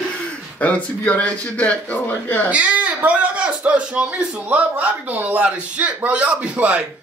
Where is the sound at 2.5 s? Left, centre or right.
Centre.